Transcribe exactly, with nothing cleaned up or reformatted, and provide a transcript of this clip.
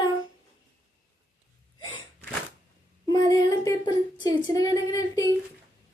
Malayalam paper ചേച്ചിയുടെ കയ്യിൽ എങ്ങനെ കിട്ടി?